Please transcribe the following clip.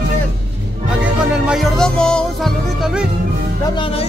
Aquí con el mayordomo, un saludito, Luis. Te hablan ahí.